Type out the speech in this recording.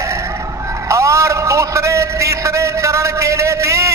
और दूसरे तीसरे चरण के लिए भी।